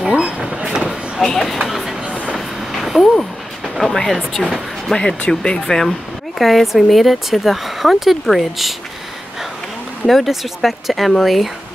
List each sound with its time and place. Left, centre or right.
0.2 s vehicle: right
1.2 s speech: centre
1.6 s a sound: centre
4.3 s speech: centre
4.9 s speech: left; by 8.7 s centre
10.0 s speech: centre